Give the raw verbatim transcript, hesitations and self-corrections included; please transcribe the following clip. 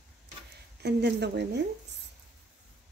And then the women's.